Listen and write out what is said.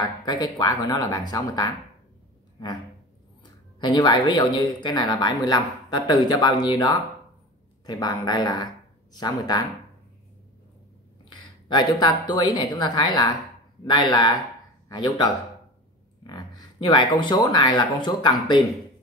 Cái kết quả của nó là bằng 68. Thì như vậy ví dụ như cái này là 75, ta trừ cho bao nhiêu đó thì bằng đây là 68. Rồi chúng ta chú ý này, chúng ta thấy là đây là dấu trừ. Như vậy con số này là con số cần tìm.